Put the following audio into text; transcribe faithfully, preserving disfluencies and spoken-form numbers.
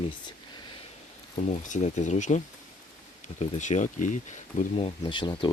Місці. Тому сідайте зручно, готуйте чайок, і будемо починати.